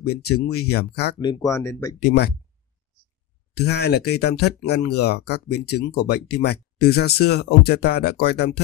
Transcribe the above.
Biến chứng nguy hiểm khác liên quan đến bệnh tim mạch. Thứ hai là cây tam thất ngăn ngừa các biến chứng của bệnh tim mạch. Từ xa xưa, ông cha ta đã coi tam thất.